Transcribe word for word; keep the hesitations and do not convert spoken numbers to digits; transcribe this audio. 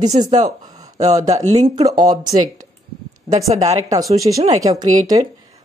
This is the, uh, the linked object. That's a direct association I have created.